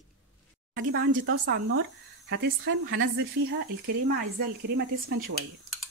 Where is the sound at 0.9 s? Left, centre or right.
Right.